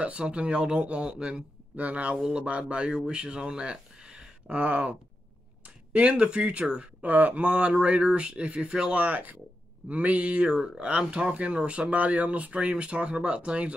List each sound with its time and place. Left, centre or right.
0.0 s speech: right
9.0 s speech: right